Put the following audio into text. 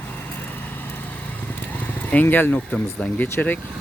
Engel noktamızdan geçerek.